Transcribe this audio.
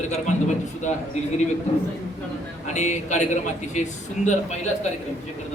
पत्रकार बांधवांची सुद्धा दिलगिरी व्यक्त करतो आणि कार्यक्रम अतिशय सुंदर, पहिलाच कार्यक्रम शेखर.